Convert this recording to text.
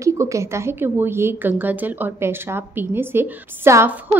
को कहता है कि वो ये गंगा जल और पेशाब पीने से साफ हो।